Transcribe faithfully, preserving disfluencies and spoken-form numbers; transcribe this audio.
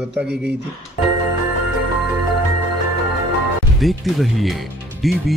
की गई थी। देखते रहिए डीबी।